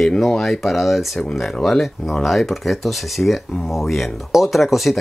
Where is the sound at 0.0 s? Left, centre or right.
Centre.